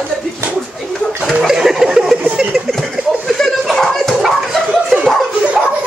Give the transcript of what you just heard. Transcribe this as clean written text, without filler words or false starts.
Un pied qui roule. Oh putain, le.